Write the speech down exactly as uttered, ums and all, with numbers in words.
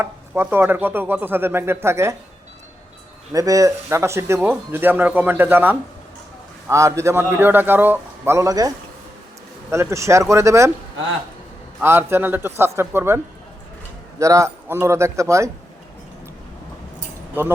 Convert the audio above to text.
কত ওয়াটের কত কত সাইজের ম্যাগনেট থাকে মেপে ডাটা শিট দেবো, যদি আপনারা কমেন্টে জানান। আর যদি আমার ভিডিওটা কারো ভালো লাগে তাহলে একটু শেয়ার করে দেবেন, আর চ্যানেলটা একটু সাবস্ক্রাইব করবেন যারা অন্যরা দেখতে পায়। ধন্যবাদ।